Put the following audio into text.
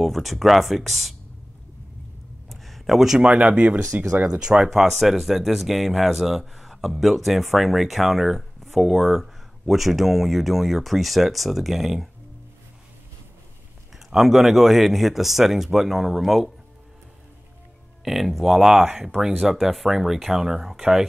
Over to graphics. Now, what you might not be able to see, because I got the tripod set, is that this game has a built-in frame rate counter for what you're doing when you're doing your presets of the game. I'm going to go ahead and hit the settings button on the remote, and voila, it brings up that frame rate counter. Okay.